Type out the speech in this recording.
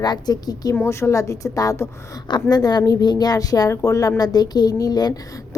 রাখছে, কি কি মশলা দিচ্ছে তা তো আপনাদের আমি ভেঙে আর শেয়ার করলাম না, দেখেই নিলেন। তো।